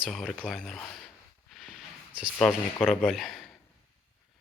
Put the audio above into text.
Цього реклайнеру. Це справжній корабель.